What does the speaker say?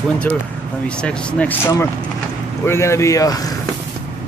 Winter, I mean, next summer, we're gonna be.